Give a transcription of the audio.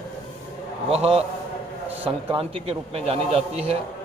वह संक्रांति के रूप में जानी जाती है।